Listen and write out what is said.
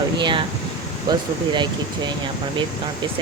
અહીંયા બસ ઊભી રાખી છે. અહીંયા પણ બે ત્રણ.